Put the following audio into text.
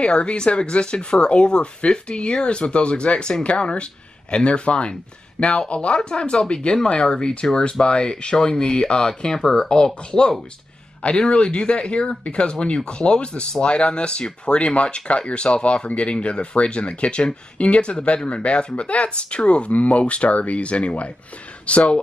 RVs have existed for over 50 years with those exact same counters, and they're fine. Now, a lot of times I'll begin my RV tours by showing the camper all closed. I didn't really do that here because when you close the slide on this, you pretty much cut yourself off from getting to the fridge in the kitchen. You can get to the bedroom and bathroom, but that's true of most RVs anyway. So